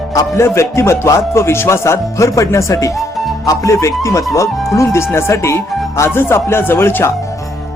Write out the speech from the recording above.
आपल्या व्यक्तिमत्वात व विश्वासात भर पडण्यासाठी, आपले व्यक्तिमत्व खुलून दिसण्यासाठी आजच आपल्या जवळच्या.